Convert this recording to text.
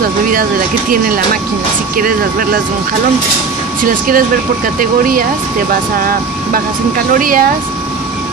Las bebidas de la que tiene la máquina, si quieres verlas de un jalón. Si las quieres ver por categorías, te vas a bajas en calorías.